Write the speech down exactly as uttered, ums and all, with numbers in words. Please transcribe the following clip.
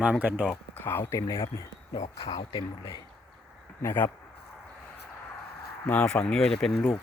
มาเหมือนกันดอกขาวเต็มเลยครับเนี่ยดอกขาวเต็มหมดเลย นะครับ มาฝั่งนี้ก็จะเป็นลูก